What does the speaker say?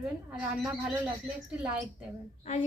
আর রান্না ভালো লাগলে একটি লাইক দেবেন। আজ।